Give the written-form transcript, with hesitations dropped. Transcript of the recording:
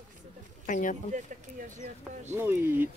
Понятно. Ну і.